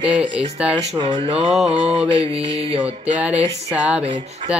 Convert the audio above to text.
Estar solo, baby, yo te haré saber. Te